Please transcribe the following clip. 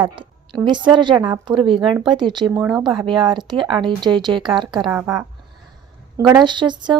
विसर्जनापूर्वी गणपतीची मनोभावे आरती आणि जय जयकार करावा. गणेशोत्सव.